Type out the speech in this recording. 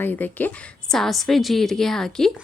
ಇದಕ್ಕೆ ಸಾಸಿವೆ, ಜೀರಿಗೆ ಹಾಕಿ.